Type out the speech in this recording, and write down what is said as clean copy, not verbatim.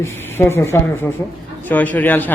600, 650। 600 Real.